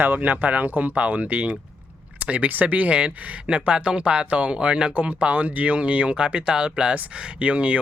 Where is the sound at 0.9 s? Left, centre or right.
Right.